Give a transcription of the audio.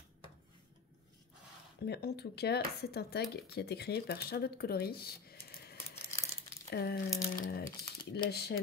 Mais en tout cas, c'est un tag qui a été créé par Charlotte Coloris. La chaîne.